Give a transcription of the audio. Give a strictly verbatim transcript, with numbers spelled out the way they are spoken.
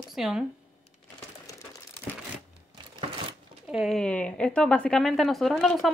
Eh, esto básicamente nosotros no lo usamos.